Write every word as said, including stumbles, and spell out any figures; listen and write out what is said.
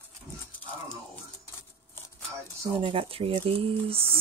I don't know. And then I got three of these.